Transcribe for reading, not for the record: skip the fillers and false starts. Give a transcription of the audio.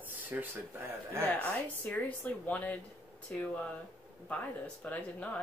Seriously badass. Yeah, I seriously wanted to buy this, but I did not.